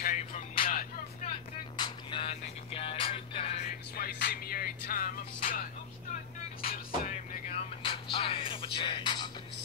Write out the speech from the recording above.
Came from nothing. Now nigga got everything. That's why you see me every time I'm stunt. Still the same nigga, I'ma never change. Never change. I've been the